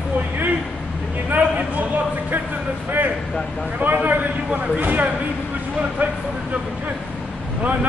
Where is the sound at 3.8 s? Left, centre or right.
Right.